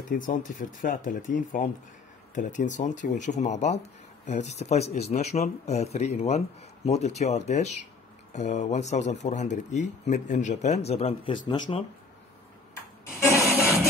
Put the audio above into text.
30 سم في ارتفاع 30 في عمق 30 سم، ونشوفه مع بعض. This device is national 3 in 1 model TR dash 1400E made in Japan. The brand is national.